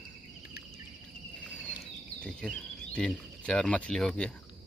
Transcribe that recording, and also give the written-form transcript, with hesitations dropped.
ठीक है, 3-4 मछली हो गया।